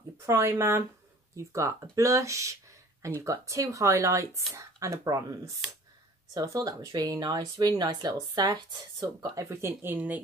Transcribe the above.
Your primer, you've got a blush, and you've got two highlights and a bronze. So I thought that was really nice, really nice little set. Sort of got everything in that